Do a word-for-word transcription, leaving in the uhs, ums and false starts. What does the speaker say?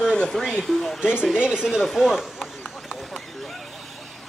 In the three, Jason Davis into the four.